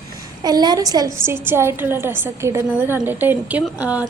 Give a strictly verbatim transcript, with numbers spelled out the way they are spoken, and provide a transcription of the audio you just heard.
എല്ലാവരും സെൽഫ് സ്റ്റിച്ചായിട്ടുള്ള ഡ്രസ്സൊക്കെ ഇടുന്നത് കണ്ടിട്ട് എനിക്കും.